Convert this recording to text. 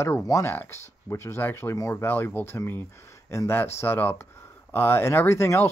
1X, which is actually more valuable to me in that setup. And everything else.